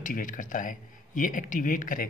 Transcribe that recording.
Activate करता है, ये एक्टिवेट करेगा।